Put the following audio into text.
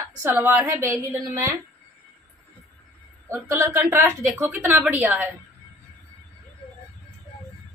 सलवार है बे लीलन में, और कलर कंट्रास्ट देखो कितना बढ़िया है।